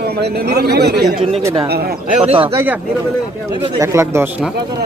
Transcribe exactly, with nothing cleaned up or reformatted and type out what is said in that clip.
কিনছুন নাকি এটা? কত? এক লাখ দশ না?